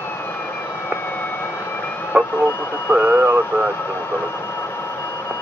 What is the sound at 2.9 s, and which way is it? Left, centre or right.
Speech, right.